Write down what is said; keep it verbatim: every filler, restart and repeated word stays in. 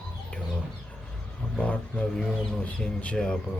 જો, આ બહારનો વ્યૂનો સીન છે આપણો.